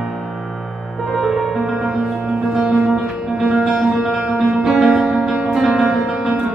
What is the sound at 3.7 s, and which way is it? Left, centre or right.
Music, centre.